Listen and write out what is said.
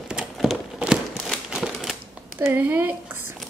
The heck?